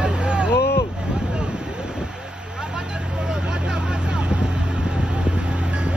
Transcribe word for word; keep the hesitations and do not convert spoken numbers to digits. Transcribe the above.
Oh.